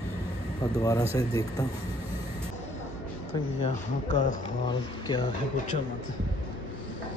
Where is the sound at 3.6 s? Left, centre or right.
Left.